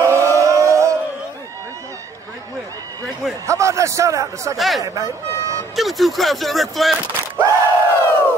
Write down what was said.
Great win. Great win. How about that shutout in the second half, baby? Give me two claps and Ric Flair. Woo!